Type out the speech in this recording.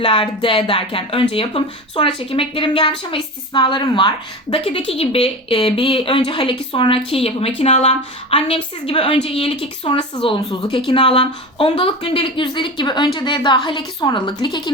De derken önce yapım sonra çekim eklerim gelmiş ama istisnalarım var. Dakideki gibi bir önce haleki sonraki yapım ekini alan, annemsiz gibi önce iyelik eki sonra sız olumsuzluk ekini alan, ondalık gündelik yüzdelik gibi önce de da haleki sonra lık lik ekini.